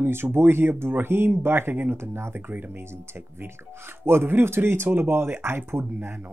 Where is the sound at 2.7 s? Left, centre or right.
Right.